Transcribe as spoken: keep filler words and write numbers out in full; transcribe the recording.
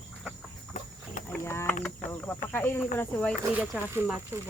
Ayan. So, papakainin ko na si White Lady at saka si Macho.